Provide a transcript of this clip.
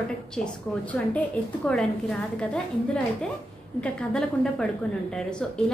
Protect చేసుకోవచ్చు. అంటే ఎత్తుకోవడానికి రాదు కదా, ఇందులో అయితే ఇంకా కదలకుండా పడుకొని ఉంటారు. సో ఇలా.